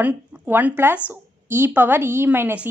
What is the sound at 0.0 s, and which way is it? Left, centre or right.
A woman's voice, right.